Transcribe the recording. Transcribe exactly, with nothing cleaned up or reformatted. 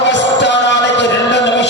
స్థానానికి రెండు నిమిషాలు.